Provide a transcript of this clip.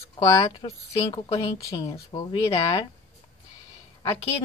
4, 5 correntinhas. Vou virar. Aqui.